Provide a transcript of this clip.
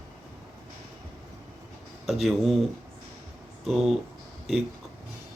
આજે હું તો એક.